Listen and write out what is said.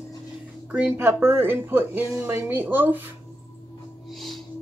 Green pepper and put in my meatloaf.